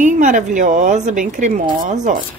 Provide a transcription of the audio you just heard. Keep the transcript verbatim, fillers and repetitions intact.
Maravilhosa, bem cremosa, olha.